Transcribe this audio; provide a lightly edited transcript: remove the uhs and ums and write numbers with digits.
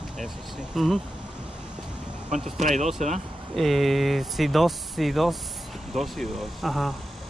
Eso sí. ¿Cuántos trae? ¿Dos, verdad? Sí, dos y dos. Dos y dos. Ajá.